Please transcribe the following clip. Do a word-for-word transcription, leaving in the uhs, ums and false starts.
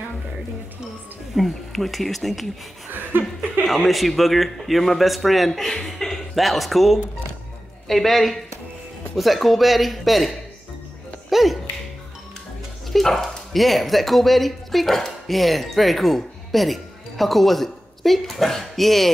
I already have tears too. Mm, my tears, thank you. I'll miss you, Booger. You're my best friend. That was cool. Hey, Betty. Was that cool, Betty? Betty. Betty. Speak. Yeah, was that cool, Betty? Speak. Yeah, very cool. Betty, how cool was it? Speak. Yeah.